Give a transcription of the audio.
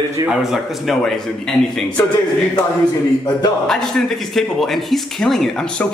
I was like, there's no way he's going to be anything. So David, you thought he was going to be a dog? I just didn't think he's capable, and he's killing it. I'm so